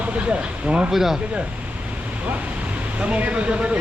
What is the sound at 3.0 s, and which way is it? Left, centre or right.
Speech, right.